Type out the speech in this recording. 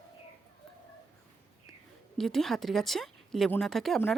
যদি হাতের কাছে লেবু না থাকে আপনারা।